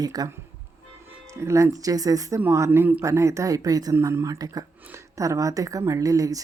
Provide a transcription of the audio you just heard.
ఇక లంచ్ చేసేస్తే మార్నింగ్ పని అయితే అయిపోతుంది అనమాట. ఇక తర్వాత ఇక మళ్ళీ లెగిసి.